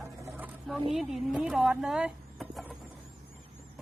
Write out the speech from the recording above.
บ่มีดินมีดอนเลย